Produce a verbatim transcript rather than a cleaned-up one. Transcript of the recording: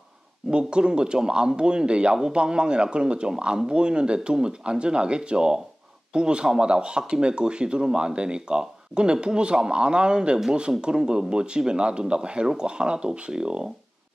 뭐 그런 거 좀 안 보이는데, 야구방망이나 그런 거 좀 안 보이는데 두면 안전하겠죠. 부부싸움하다 홧김에 그거 휘두르면 안 되니까. 근데 부부싸움 안 하는데 무슨 그런 거 뭐 집에 놔둔다고 해로울 거 하나도 없어요.